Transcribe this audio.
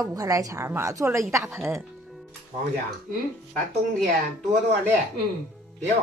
5块来钱嘛，做了一大盆。黄江，咱冬天多锻炼，别。